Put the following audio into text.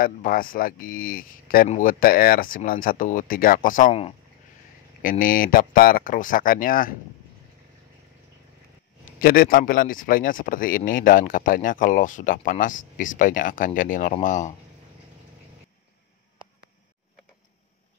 Bahas lagi Kenwood TR 9130. Ini daftar kerusakannya. Jadi tampilan displaynya seperti ini, dan katanya kalau sudah panas displaynya akan jadi normal.